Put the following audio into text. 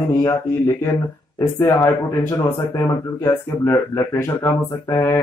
नहीं आती, लेकिन इससे हाइपोटेंशन हो सकते हैं, मतलब कि इसके ब्लड प्रेशर कम हो सकता है।